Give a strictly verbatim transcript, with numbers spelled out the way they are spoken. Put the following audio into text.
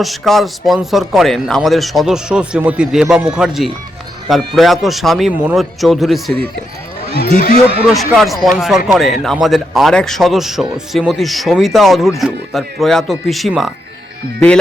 পুরস্কার স্পন্সর করেন আমাদের সদস্য শ্রীমতী রেবা মুখার্জি, তার প্রয়াত স্বামী মনোজ চৌধুরীর স্মৃতিতে। দ্বিতীয় পুরস্কার স্পন্সর করেন আমাদের আর এক সদস্য শ্রীমতী সমিতা অধৈর্য, তার প্রয়াত পিসিমা বেলা।